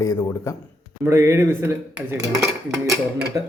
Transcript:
ചെയ്ത് കൊടുക്കാം. നമ്മുടെ 7 വിസിൽ അടിച്ചേക്കണം. ഇനി തുറന്നിട്ട്.